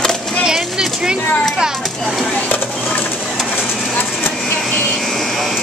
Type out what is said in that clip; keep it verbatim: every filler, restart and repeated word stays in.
Getting the drink for Pappy.